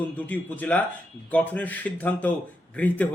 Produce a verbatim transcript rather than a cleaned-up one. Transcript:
দুটি উপজেলা গঠনের সিদ্ধান্ত গৃহীত।